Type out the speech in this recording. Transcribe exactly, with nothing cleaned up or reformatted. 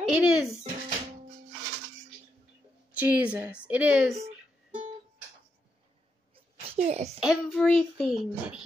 It is Jesus. It is Yes. everything that